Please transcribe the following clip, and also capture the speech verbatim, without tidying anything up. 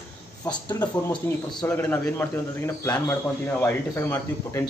First and the foremost thing, ಈ process ಒಳಗಡೆ ನಾವು ಏನು ಮಾಡ್ತೀವಿ ಅಂತಂದ್ರೆ ಪ್ಲಾನ್ ಮಾಡ್ಕೊಂತೀವಿ, ನಾವು ಐಡೆಂಟಿಫೈ ಮಾಡ್ತೀವಿ ಪೊಟೆನ್ಷಿಯಲ್.